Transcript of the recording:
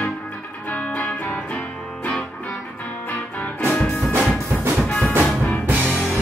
(no speech)